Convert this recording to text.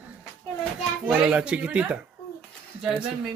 Bueno, la chiquitita.